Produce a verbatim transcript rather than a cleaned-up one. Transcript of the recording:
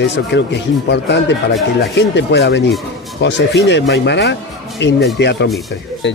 Eso creo que es importante para que la gente pueda venir. Josefina de Maimará en el Teatro Mitre.